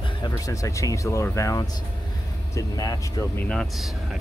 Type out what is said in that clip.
Ever since I changed the lower valance, didn't match, drove me nuts.